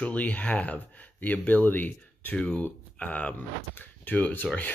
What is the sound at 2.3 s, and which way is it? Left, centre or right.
Speech, centre.